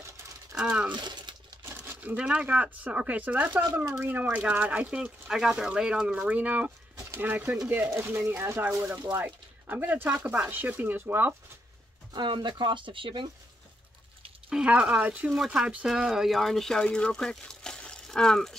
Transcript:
Then I got some, okay, so that's all the merino I got. I think I got there late on the merino, and I couldn't get as many as I would have liked. I'm going to talk about shipping as well, the cost of shipping. I have two more types of yarn to show you real quick.